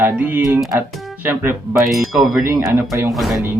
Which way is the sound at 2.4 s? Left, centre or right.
Right.